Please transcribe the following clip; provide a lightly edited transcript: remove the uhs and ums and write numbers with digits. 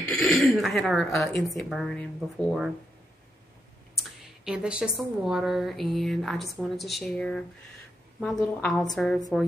I had our incense burning before. And that's just some water, and I just wanted to share my little altar for